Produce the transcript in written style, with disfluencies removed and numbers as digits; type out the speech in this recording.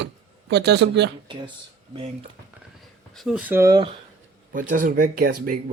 50 રૂપિયા. Cash bank. શું sir? 50 રૂપિયા કેશ બેક.